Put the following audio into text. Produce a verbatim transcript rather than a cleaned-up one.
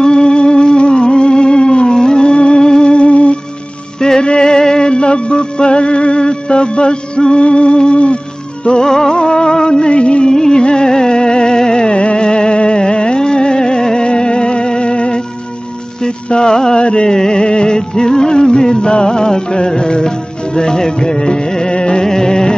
तेरे लब पर तबस्सुम तो नहीं है, सितारे झिलमिला कर रह गए।